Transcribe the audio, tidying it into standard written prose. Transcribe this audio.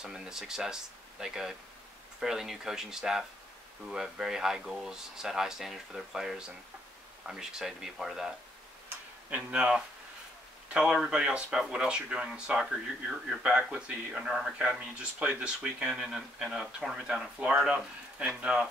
And the success, like a fairly new coaching staff who have very high goals, set high standards for their players, and I'm just excited to be a part of that. And tell everybody else about what else you're doing in soccer. You're back with the UnderArmour Academy. You just played this weekend in a tournament down in Florida, and